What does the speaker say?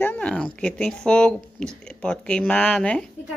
Não, porque tem fogo, pode queimar, né?